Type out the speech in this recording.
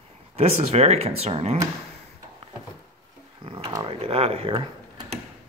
This is very concerning. I don't know how I get out of here.